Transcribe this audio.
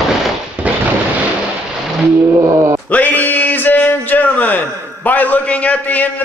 Ladies and gentlemen, by looking at the end of